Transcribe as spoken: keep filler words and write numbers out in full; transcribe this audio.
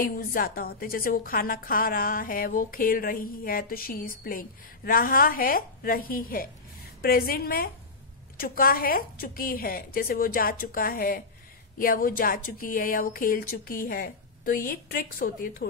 Use ज्यादा होता है। जैसे वो खाना खा रहा है, वो खेल रही है, तो she is playing. रहा है, रही है। प्रेजेंट में चुका है, चुकी है, जैसे वो जा चुका है या वो जा चुकी है या वो खेल चुकी है। तो ये ट्रिक्स होती है थोड़ी।